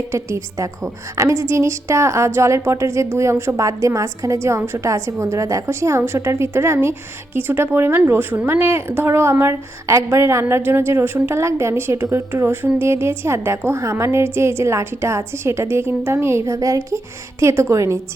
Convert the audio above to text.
একটা টিপস দেখো, আমি যে জিনিসটা জলের পটের যে দুই অংশ বাদ দিয়ে মাঝখানে যে অংশটা আছে বন্ধুরা দেখো, সেই অংশটার ভিতরে আমি কিছুটা পরিমাণ রসুন, মানে ধরো আমার একবারে রান্নার জন্য যে রসুনটা লাগবে আমি সেটুকু একটু রসুন দিয়ে দিয়েছি। আর দেখো হামানের যে এই যে লাঠিটা আছে সেটা দিয়ে কিন্তু আমি এইভাবে আর কি থেতো করে নিচ্ছি।